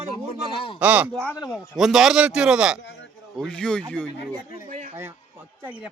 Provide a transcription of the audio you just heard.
ಹಾ, ಒಂದ್ ವಾರದಲ್ಲಿ ತೀರೋದ? ಅಯ್ಯೋ ಅಯ್ಯೋ ಅಯ್ಯೋ.